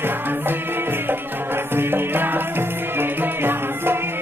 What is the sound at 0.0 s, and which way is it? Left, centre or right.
Music, right.